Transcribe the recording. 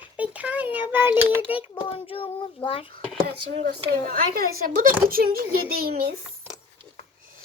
Bir tane böyle yedek boncuğumuz var. Evet, şimdi gösteriyorum. Arkadaşlar, bu da üçüncü yedeğimiz.